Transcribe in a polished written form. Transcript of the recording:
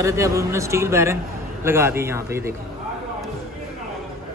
रहे थे, अब उन्होंने स्टील बैरिंग लगा दी यहाँ पे, ये देखें।